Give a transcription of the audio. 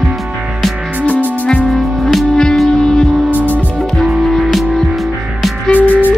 (no speech)